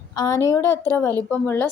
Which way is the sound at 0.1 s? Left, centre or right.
Centre.